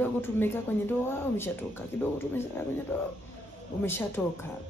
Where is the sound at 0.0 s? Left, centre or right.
Centre.